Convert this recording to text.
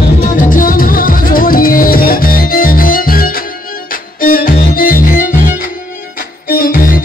मर जाना सोहणिए।